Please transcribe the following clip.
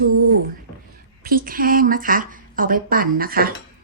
พริกแห้งนะคะ เอาไปปั่นนะคะ